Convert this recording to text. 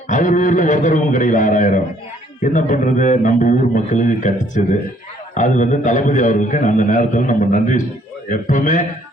அவர் ஊர்ல ஒருத்தருக்கும் கிடைக்கல 6000. என்ன பண்றது, நம்ம ஊர் மக்களுக்கு கிடைச்சது. அது வந்து தளபதி அவர்களுக்கு அந்த நேரத்தில் நம்ம நன்றி சொல்றோம். எப்பவுமே.